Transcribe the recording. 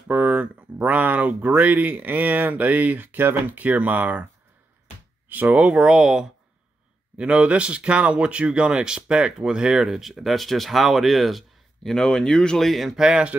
Brian O'Grady, and a Kevin Kiermaier. So overall, you know, this is kind of what you're going to expect with Heritage. That's just how it is, you know, and usually in past